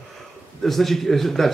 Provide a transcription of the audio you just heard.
Значить, далі.